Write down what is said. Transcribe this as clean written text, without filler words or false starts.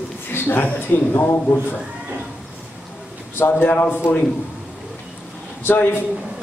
It's nothing, no good for. So they are all fooling. So if